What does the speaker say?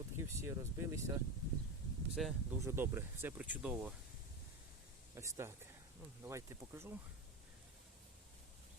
Лотки всі розбилися. Все дуже добре, все причудово. Ось так. Ну, давайте покажу.